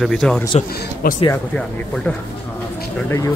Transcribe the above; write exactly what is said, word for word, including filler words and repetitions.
भित्र अरू छ। अस्ति आएको थियो हामी एकपल्ट, झन्डै यो।